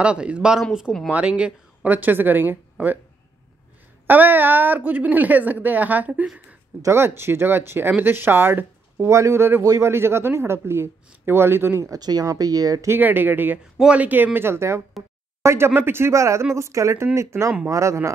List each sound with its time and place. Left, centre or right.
0.0 s speech: centre; by 3.0 s right
4.1 s a woman's voice: right
6.9 s speech: right
11.8 s speech: right
13.0 s speech: right